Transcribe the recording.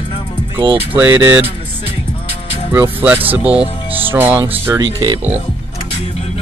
Gold plated, real flexible, strong, sturdy cable.